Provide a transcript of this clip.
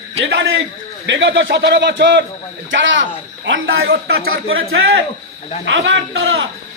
ইদানিং বিগত 17 বছর যারা অন্যায় অত্যাচার করেছে, আবার তারা।